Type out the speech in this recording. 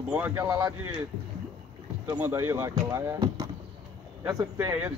Bom, aquela lá de Tramandaí lá, aquela lá é... Essa que tem aí.